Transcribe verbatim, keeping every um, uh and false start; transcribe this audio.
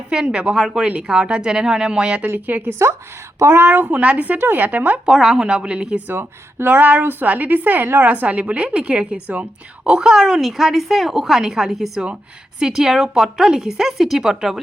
Hyphen ব্যৱহাৰ কৰি লিখা, অৰ্থাৎ যেনেধৰণে মই ইয়াতে লিখি ৰাখিছোঁ, পঢ়া আৰু শুনা দিছেতো, ইয়াতে মই পঢ়া শুনা বুলি লিখিছোঁ। ল'ৰা আৰু ছোৱালী দিছে, ল'ৰা ছোৱালী বুলি লিখি ৰাখিছোঁ। উষা আৰু নিশা দিছে, উষা নিশা লিখিছোঁ। চিঠি আৰু পত্ৰ লিখিছে, চিঠি পত্ৰ বুলি।